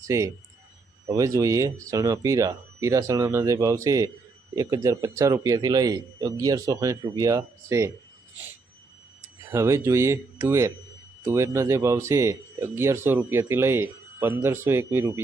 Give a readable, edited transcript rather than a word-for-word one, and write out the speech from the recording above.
છે. હવે જોઈએ ચણા પીરા. પીરા ચણાના જે ભાવ છે 1050 રૂપિયાથી લઈ 1160 રૂપિયા છે. હવે જોઈએ તુવેર. તુવેરના જે ભાવ છે 1100 રૂપિયાથી લઈ 1521 રૂપિયા.